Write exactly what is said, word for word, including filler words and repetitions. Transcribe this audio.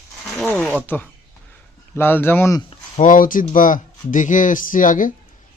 ও অত লাল যেমন হওয়া উচিত বা দেখে এসছি আগে।